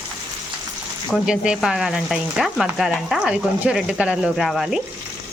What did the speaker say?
కొంచెం సేపు ఆగాలంట, ఇంకా మగ్గాలంట. అవి కొంచెం రెడ్ కలర్లోకి రావాలి.